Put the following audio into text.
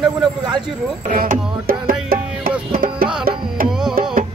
ఉన్నప్పుడు కాల్చిర్రు. ఆటనై వస్తున్నానమ్మో.